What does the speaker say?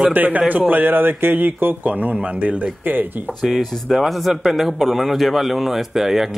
Protejan su playera de Kejiko con un mandil de Keji. Sí, si te vas a hacer pendejo, por lo menos llévale uno este ahí aquí.